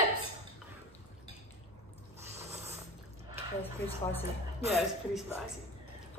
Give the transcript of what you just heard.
That's pretty spicy. Yeah, it's pretty spicy.